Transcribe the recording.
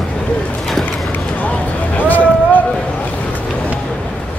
Looks like.